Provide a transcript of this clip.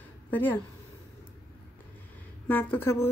But yeah, knocked a couple